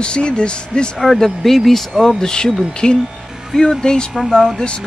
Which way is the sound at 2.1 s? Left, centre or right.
Left.